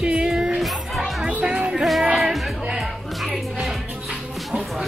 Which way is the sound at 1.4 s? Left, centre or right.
Right.